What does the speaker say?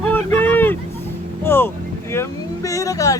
ഓ ഗംഭീര കാഴ്ച.